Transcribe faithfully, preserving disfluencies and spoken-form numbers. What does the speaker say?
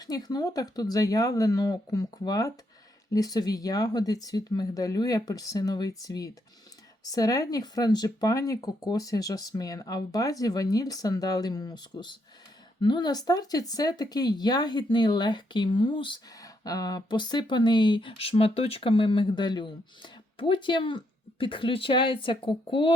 Верхніх нотах тут заявлено кумкват, лісові ягоди, цвіт мигдалю і апельсиновий цвіт. В середніх франжипані, кокос і жасмин, а в базі ваніль, сандал і мускус. Ну, на старті це такий ягідний легкий мус, посипаний шматочками мигдалю. Потім підключається кокос.